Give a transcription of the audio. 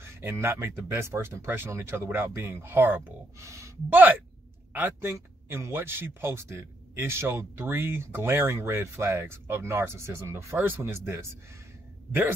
and not make the best first impression on each other without being horrible. But I think in what she posted, it showed three glaring red flags of narcissism. The first one is this. There's